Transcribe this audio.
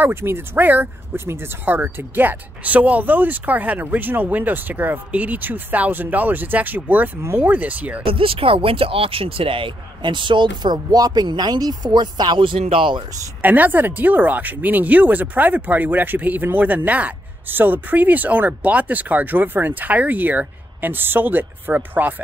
Which means it's rare, which means it's harder to get. So although this car had an original window sticker of $82,000, it's actually worth more this year. So this car went to auction today and sold for a whopping $94,000. And that's at a dealer auction, meaning you as a private party would actually pay even more than that. So the previous owner bought this car, drove it for an entire year, and sold it for a profit.